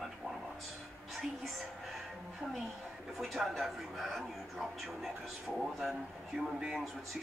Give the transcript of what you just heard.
One of us. Please, for me. If we turned every man you dropped your knickers for, then human beings would cease.